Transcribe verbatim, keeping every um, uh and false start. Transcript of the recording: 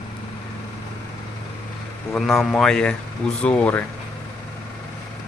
Вона має узори.